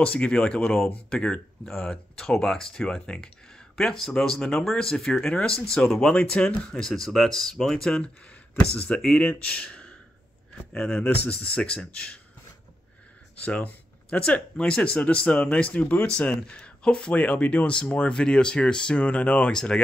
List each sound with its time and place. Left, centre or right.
0.0 s speech: left
6.9 s speech: centre
8.5 s speech: centre
13.4 s speech: left